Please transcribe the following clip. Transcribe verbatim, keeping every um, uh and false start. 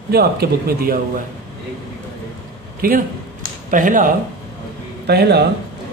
जो आपके बुक में दिया हुआ है, ठीक है ना। पहला पहला।